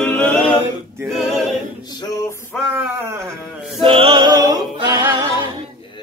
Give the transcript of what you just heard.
Look good. So fine. So fine.